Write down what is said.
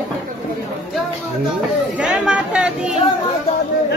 जय माता दी।